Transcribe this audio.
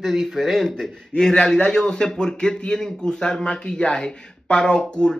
Diferente. Y en realidad yo no sé por qué tienen que usar maquillaje para ocultar.